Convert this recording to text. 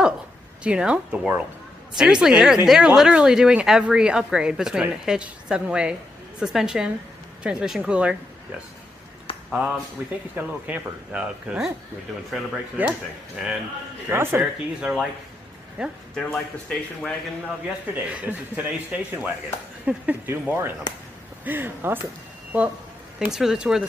Do you know? The world. Seriously, they're literally doing every upgrade between hitch, 7-way, suspension, transmission cooler. Yes. We think he's got a little camper because we're doing trailer brakes and everything. And Grand Cherokees are like, they're like the station wagon of yesterday. This is today's station wagon. You can do more in them. Awesome. Well, thanks for the tour this